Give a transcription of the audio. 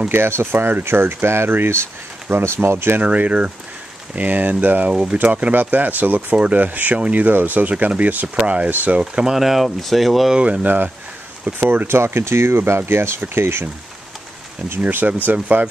Gasifier to charge batteries, run a small generator, and we'll be talking about that. So look forward to showing you those. Those are going to be a surprise. So come on out and say hello, and look forward to talking to you about gasification. Engineer 775